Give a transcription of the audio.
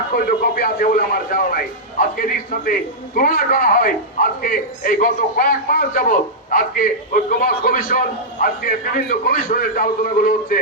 স্বাক্ষরিত কপি আছে বলে আমার জানা নাই। আজকে এটির সাথে তুলনা করা হয়, আজকে এই গত কয়েক মাস যাবৎ আজকে ঐক্যমত কমিশন, আজকে বিভিন্ন কমিশনের যে আলোচনাগুলো হচ্ছে।